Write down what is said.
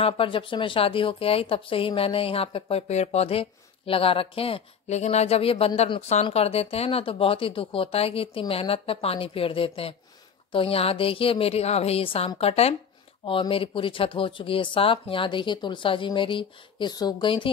यहाँ पर जब से मैं शादी होके आई तब से ही मैंने यहाँ पे पेड़ पौधे लगा रखे हैं, लेकिन आज जब ये बंदर नुकसान कर देते हैं ना तो बहुत ही दुख होता है कि इतनी मेहनत पे पानी फेर देते हैं। तो यहाँ देखिए मेरी अब है ये शाम का टाइम और मेरी पूरी छत हो चुकी है साफ। यहाँ देखिए तुलसा जी मेरी ये सूख गई थी।